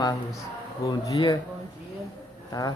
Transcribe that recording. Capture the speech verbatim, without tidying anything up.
Marlos, bom dia. Bom dia. Tá?